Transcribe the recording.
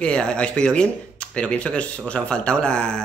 Que habéis pedido bien, pero pienso que os han faltado.